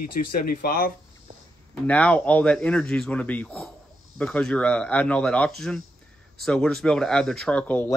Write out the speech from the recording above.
275. Now all that energy is going to be because you're adding all that oxygen. So we'll just be able to add the charcoal.